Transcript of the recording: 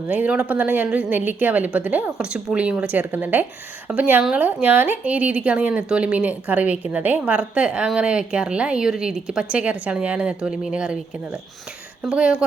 ഇതിനോടൊപ്പം തന്നെ ഞാനൊരു നെല്ലിക്ക വലിപ്പത്തിന് കുറച്ച് പുളിയും കൂടെ ചേർക്കുന്നുണ്ട്. അപ്പം ഞാൻ ഈ രീതിക്കാണ് ഞാൻ നെത്തോലി മീൻ കറി വയ്ക്കുന്നത്. വറുത്ത് അങ്ങനെ വെക്കാറില്ല. ഈ ഒരു രീതിക്ക് പച്ചക്കരച്ചാണ് ഞാൻ നെത്തോലി മീൻ കറി വെക്കുന്നത്. നമുക്ക്.